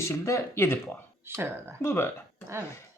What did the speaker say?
Yeşilde 7 puan. Şöyle. Bu böyle. Evet.